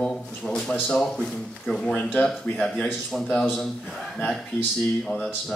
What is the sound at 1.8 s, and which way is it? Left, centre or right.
Speech, centre.